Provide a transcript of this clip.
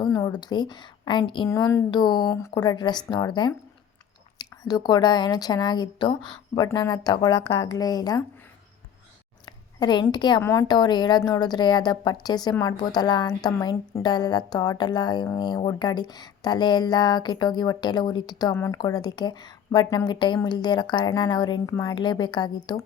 ನೋಡಿದ್ವಿ. ಆ್ಯಂಡ್ ಇನ್ನೊಂದು ಕೂಡ ಡ್ರೆಸ್ ನೋಡಿದೆ, ಅದು ಕೂಡ ಏನೋ ಚೆನ್ನಾಗಿತ್ತು. ಬಟ್ ನಾನು ಅದು ತಗೊಳಕ್ಕಾಗಲೇ ಇಲ್ಲ. ರೆಂಟ್ಗೆ ಅಮೌಂಟ್ ಅವ್ರು ಹೇಳೋದು ನೋಡಿದ್ರೆ ಅದು ಪರ್ಚೇಸೇ ಮಾಡ್ಬೋದಲ್ಲ ಅಂತ ಮೈಂಡಲ್ಲೆಲ್ಲ ಥಾಟೆಲ್ಲ ಓಡಾಡಿ ತಲೆ ಎಲ್ಲ ಕೆಟ್ಟೋಗಿ ಹೊಟ್ಟೆ ಎಲ್ಲ ಉರಿತಿತ್ತು ಅಮೌಂಟ್ ಕೊಡೋದಕ್ಕೆ. ಬಟ್ ನಮಗೆ ಟೈಮ್ ಇಲ್ಲದೆ ಇರೋ ಕಾರಣ ನಾವು ರೆಂಟ್ ಮಾಡಲೇಬೇಕಾಗಿತ್ತು.